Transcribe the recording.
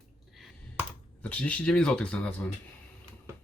Za 39 zł znalazłem.